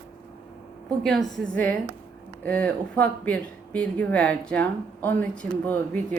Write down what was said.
Bugün size ufak bir bilgi vereceğim. Onun için bu video.